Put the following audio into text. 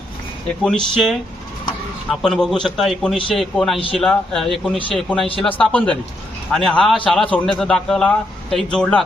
1900 आपण बघू शकता, 1979ला स्थापन झाली आणि हा शाळा सोडण्याचा दाखला काही जोडला.